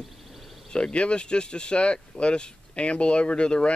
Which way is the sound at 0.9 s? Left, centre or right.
Left.